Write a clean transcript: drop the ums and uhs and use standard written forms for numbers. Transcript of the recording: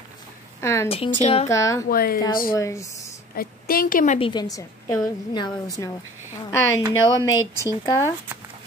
Tinka was... That was... I think it might be Vincent. It was Noah. Oh. Noah made Tinka.